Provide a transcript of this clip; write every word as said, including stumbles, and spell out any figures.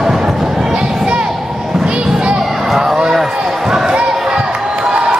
Ahora.